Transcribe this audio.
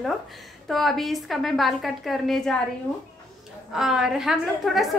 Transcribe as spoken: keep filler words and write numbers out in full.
लोग। तो अभी इसका मैं बाल कट करने जा रही हूँ और हम लोग थोड़ा।